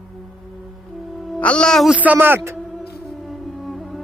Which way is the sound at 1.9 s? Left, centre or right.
Right.